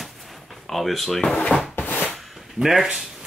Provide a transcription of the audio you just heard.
Obviously. Next,